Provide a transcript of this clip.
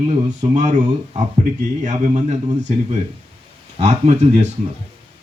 సుమారు అప్పటికి 50 మంది ఎంతమంది చనిపోయారు, ఆత్మహత్యలు చేసుకున్నారు.